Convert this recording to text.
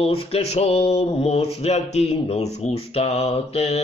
Que somos de aquí nos gusta.